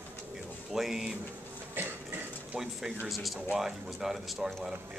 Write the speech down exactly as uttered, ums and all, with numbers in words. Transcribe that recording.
you know, blame, point fingers as to why he was not in the starting lineup at the